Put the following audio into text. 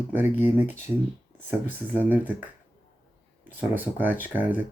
Giymek için sabırsızlanırdık. Sonra sokağa çıkardık.